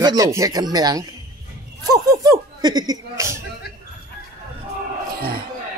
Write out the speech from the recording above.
Vet lo. Kan hmeh ang. Fu fu fu.